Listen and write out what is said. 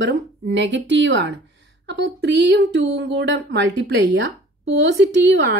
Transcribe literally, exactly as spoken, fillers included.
Negative ആണ്. അപ്പോൾ ത്രീയും ടൂവും കൂടെ മൾട്ടിപ്ലൈ ചെയ്യുക, പോസിറ്റീവ് ആണ്.